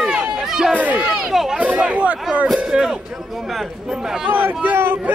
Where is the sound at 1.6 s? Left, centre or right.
Right.